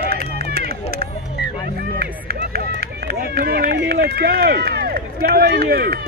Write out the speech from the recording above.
Right, come on, Amy, let's go. Let's go, Emu.